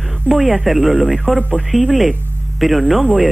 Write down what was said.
Voy a hacerlo lo mejor posible, pero no voy a